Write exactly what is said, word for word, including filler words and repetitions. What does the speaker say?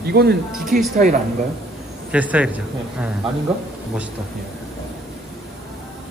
이거는 디케이 스타일 아닌가요? 제 스타일이죠. 네. 네. 아닌가? 멋있다. 예.